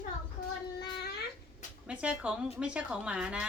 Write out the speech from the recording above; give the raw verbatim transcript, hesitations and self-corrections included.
ของคนนะ ไม่ใช่ของไม่ใช่ของหมานะ